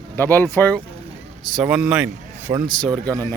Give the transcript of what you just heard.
5579. Funds ఎవరికైనా.